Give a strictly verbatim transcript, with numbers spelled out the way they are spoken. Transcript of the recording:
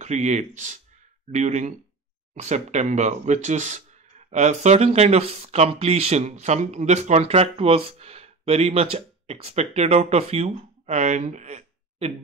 creates during September, which is a certain kind of completion. Some this contract was very much expected out of you, and it